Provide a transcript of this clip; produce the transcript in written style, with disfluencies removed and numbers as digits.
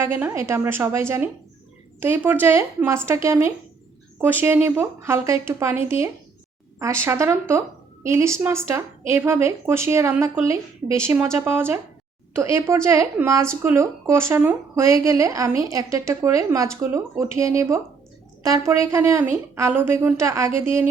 লাগে না, এটা আমরা সবাই জানি। তো এই পর্যায়ে মাছটাকে আমি কষিয়ে নেব হালকা একটু পানি দিয়ে। আর সাধারণত ইলিশ মাছটা এভাবে কষিয়ে রান্না করলেই বেশি মজা পাওয়া যায়। তো এ পর্যায়ে মাছগুলো কষানো হয়ে গেলে আমি একটা একটা করে মাছগুলো উঠিয়ে নেব। তারপর এখানে আমি আলু বেগুনটা আগে দিয়ে।